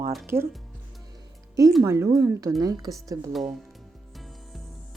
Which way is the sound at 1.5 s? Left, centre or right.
Right.